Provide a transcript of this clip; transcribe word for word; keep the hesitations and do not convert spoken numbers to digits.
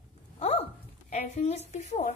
Oh, everything was before.